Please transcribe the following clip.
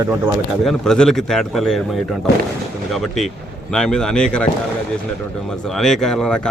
వాళ్ళకి కాదు కానీ ప్రజలకి తేటతెల్లమైనటువంటి అవకాశం ఉంటుంది. కాబట్టి నా మీద అనేక రకాలుగా చేసినటువంటి విమర్శలు, అనేక రకాల.